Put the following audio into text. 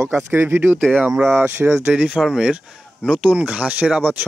আজকের এই ভিডিওতে আমরা সিরাজ ডেইরি ফার্মের নতুন ঘাসের আবাদ।